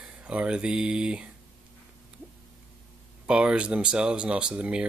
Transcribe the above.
Are the bars themselves and also the mirror.